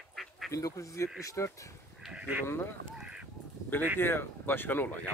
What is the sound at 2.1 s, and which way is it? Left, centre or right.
Speech, centre.